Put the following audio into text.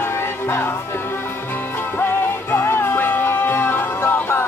Mountain. Way down.